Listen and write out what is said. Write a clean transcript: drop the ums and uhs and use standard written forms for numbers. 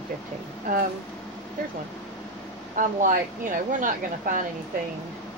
15. There's one. I'm like, you know, we're not going to find anything.